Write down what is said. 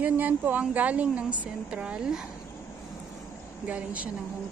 Yun yan po ang galing ng Central. Galing siya ng Hong